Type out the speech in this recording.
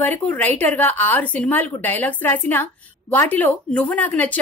వరకు రైటర్ గా 6 సినిమాలకు డైలాగ్స్ రాసినా వాటిలో నువ్వు నాకు నచ్చావు.